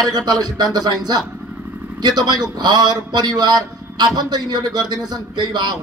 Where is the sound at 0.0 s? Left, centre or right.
Right.